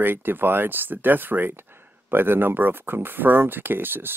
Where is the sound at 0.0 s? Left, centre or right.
Right.